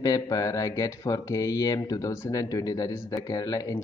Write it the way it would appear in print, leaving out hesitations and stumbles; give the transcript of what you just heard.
Paper I get for KEAM 2020, that is the Kerala.